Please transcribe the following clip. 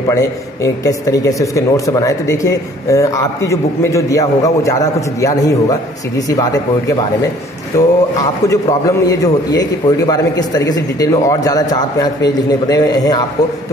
पढ़ें, किस तरीके से उसके नोट्स बनाएं। तो देखिए आपकी जो बुक में जो दिया होगा वो ज़्यादा कुछ दिया नहीं होगा, सीधी सी बात है पोइट के बारे में। तो आपको जो प्रॉब्लम ये जो होती है कि पोइट के बारे में किस तरीके से डिटेल में और ज़्यादा 4-5 पेज लिखने पड़े हैं आपको, तो।